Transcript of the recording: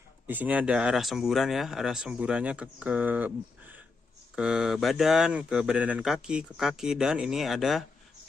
Di sini ada arah semburan ya, arah semburannya ke badan dan kaki, ke kaki, dan ini ada